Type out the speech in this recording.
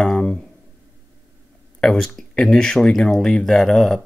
I was initially going to leave that up.